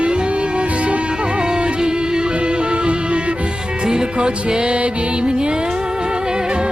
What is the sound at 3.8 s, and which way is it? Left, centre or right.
Music, right.